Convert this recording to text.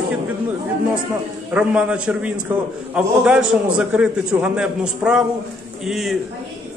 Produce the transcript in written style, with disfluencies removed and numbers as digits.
Відносно Романа Червінського, а в подальшому закрити цю ганебну справу і.